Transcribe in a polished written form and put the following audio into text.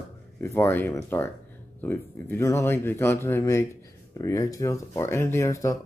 Before I even start. So if you do not like the content I make, the react videos, or any of the other stuff.